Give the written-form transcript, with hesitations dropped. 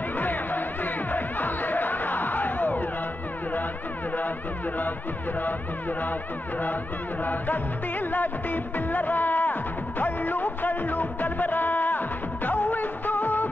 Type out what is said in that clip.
కత్తి లాంటి పిల్లరా, కళ్ళు కళ్ళు కలపరా, కవ్విస్తూ.